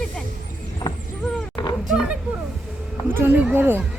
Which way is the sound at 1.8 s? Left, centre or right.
Centre.